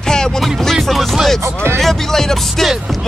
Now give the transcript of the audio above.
Pad when he bleed from his lips. Okay. He'll be laid up stiff.